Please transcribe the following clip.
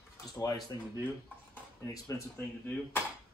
Just a wise thing to do, inexpensive thing to do.